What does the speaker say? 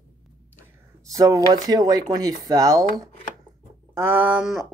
So was he awake when he fell?